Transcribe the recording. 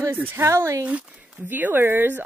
Was telling viewers